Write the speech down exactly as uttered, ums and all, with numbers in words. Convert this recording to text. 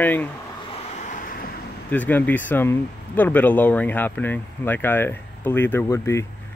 There's gonna be some little bit of lowering happening, like I believe there would be.